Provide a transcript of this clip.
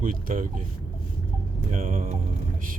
있다 여기. 야, 씨.